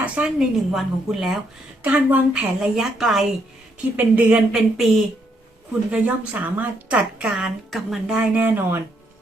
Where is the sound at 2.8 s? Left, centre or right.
Centre.